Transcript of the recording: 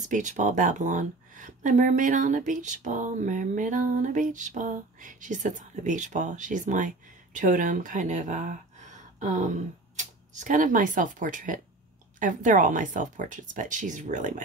Beachball Babylon. My mermaid on a beach ball, mermaid on a beach ball. She sits on a beach ball. She's my totem, kind of, she's kind of my self-portrait. They're all my self-portraits, but she's really my